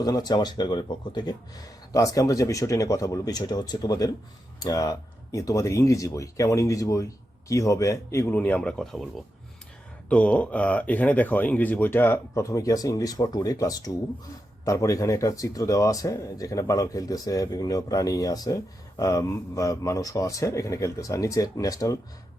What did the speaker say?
জানাচ্ছি আমার শিকারগড়ের পক্ষ থেকে। তো আজকে আমরা যে বিষয়টি নিয়ে কথা বলবো, বিষয়টা হচ্ছে তোমাদের ইংরেজি বই, কেমন ইংরেজি বই, কি হবে, এগুলো নিয়ে আমরা কথা বলবো। তো এখানে দেখো, ইংরেজি বইটা প্রথমে কি আছে, English for today class 2। তারপর এখানে একটা চিত্র দেওয়া আছে যেখানে বানর খেলতেছে, বিভিন্ন প্রাণী আছে বা মানুষও আছে এখানে খেলতেছে। আর নিচে ন্যাশনাল